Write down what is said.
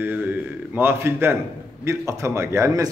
Mahfilden bir atama gelmese.